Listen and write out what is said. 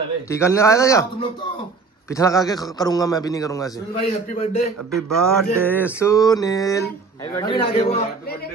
टीका नहीं लगाएगा क्या? तुम लोग तो पीठा लगा के करूंगा मैं, अभी नहीं करूंगा ऐसे। भाई happy birthday. Happy birthday Sunil.